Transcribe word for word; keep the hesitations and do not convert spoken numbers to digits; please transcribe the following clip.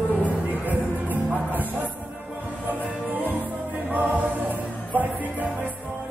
A cachaça na guampa, reluza de moda, vai ficar mais.